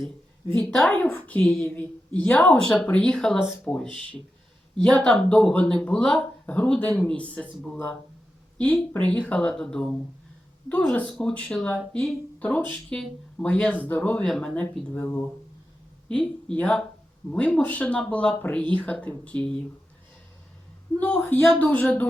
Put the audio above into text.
Вітаю в Києві. Я вже приїхала з Польщі. Я там довго не була, грудень місяць була. І приїхала додому. Дуже скучила, і трошки моє здоров'я мене підвело. І я вимушена була приїхати в Київ. Ну, я дуже-дуже.